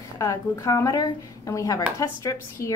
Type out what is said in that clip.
Glucometer, and we have our test strips here.